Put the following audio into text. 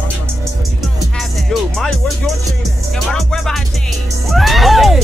You don't have that. Yo, Maya, where's your chain at? Yeah, but don't worry about her chain. Oh!